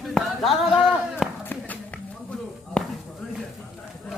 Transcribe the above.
দাঁড়া দাঁড়া।